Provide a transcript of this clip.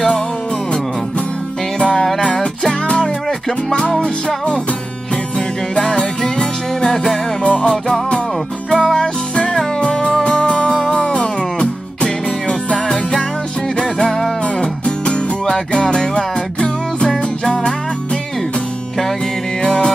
よ。今あなたにレコモーション、きつく抱きしめてもっと壊してよ。君を探してた。別れは偶然じゃない。限り。